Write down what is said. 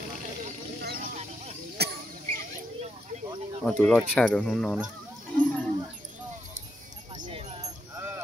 Ob tug loj tshaj rau hnub no na.